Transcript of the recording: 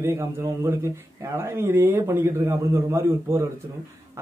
இதே காமிச்சிடும். உங்களுக்கு ஏன்னா இவன் இதே பண்ணிக்கிட்டு இருக்கான் அப்படின்னு சொல்ற மாதிரி ஒரு போர் அடிச்சிடும்.